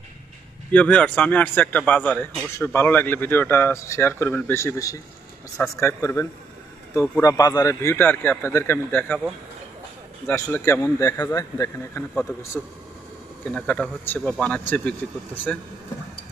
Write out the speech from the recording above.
প্রিয় ভিউয়ার্স, আমি আসছি একটা বাজারে। অবশ্যই ভালো লাগলে ভিডিওটা শেয়ার করবেন বেশি বেশি আর সাবস্ক্রাইব করবেন। তো পুরো বাজারের ভিউটা আর কি আপনাদেরকে আমি দেখাবো যে আসলে কেমন দেখা যায়। দেখেন এখানে কত কিছু কেনাকাটা হচ্ছে বা বানাচ্ছে, বিক্রি করতেছে।